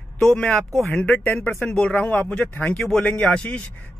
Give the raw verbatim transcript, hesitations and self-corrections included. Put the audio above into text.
तो मैं आपको hundred ten percent बोल रहा हूँ, आप मुझे thank you बोलेंगे आशीष।